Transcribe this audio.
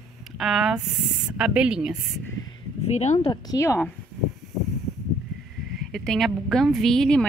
As abelhinhas. Virando aqui, ó, eu tenho a bougainville, uma